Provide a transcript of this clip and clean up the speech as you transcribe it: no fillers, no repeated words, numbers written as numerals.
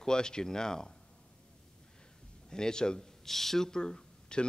Question now, and it's a super, to